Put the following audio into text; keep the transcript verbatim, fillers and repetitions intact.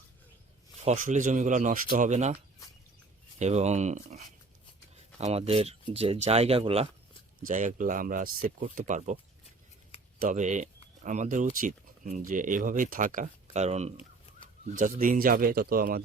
ফসলি জমিগুলো নষ্ট হবে না এবং আমাদের যে জায়গাগুলা জায়গাগুলো আমরা সেভ করতে পারবো। তবে আমাদের উচিত যে এভাবেই থাকা, কারণ যত দিন যাবে তত আমাদের।